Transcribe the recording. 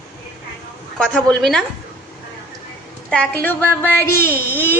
কথা বলবি না? টাকলু বাবারি।